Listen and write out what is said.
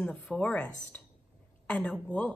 In the forest, and a wolf.